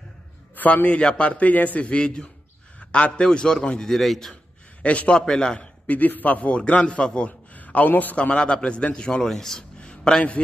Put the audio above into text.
Família, partilhem esse vídeo até os órgãos de direito. Estou a apelar, pedir favor, grande favor, ao nosso camarada presidente João Lourenço, para enviar.